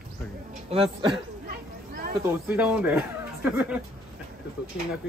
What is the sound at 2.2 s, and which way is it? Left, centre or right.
Speech, centre.